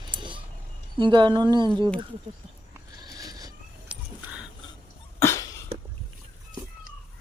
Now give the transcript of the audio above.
ఇంకా నూనె చూడు.